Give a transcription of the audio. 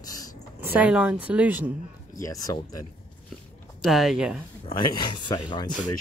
Saline solution. Yeah, salt then. Yeah. Right, saline solution.